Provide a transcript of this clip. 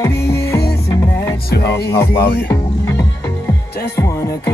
See how loud. Just wanna.